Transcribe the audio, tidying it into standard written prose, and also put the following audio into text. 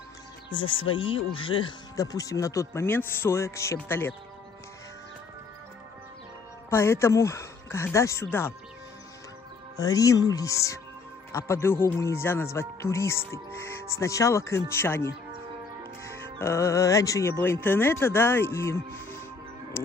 За свои уже, допустим, на тот момент 40 с чем-то лет. Поэтому, когда сюда ринулись, а по-другому нельзя назвать, туристы, сначала крымчане. Раньше не было интернета, да, и